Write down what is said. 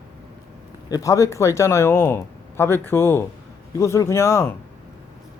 이 바베큐가 있잖아요. 바베큐. 이것을 그냥